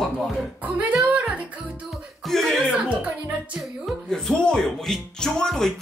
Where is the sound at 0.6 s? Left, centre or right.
Centre.